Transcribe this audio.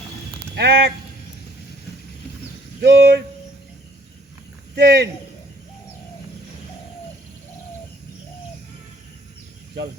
1 2 3। চল।